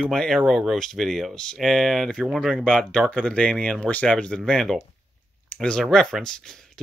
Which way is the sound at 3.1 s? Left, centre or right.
Left.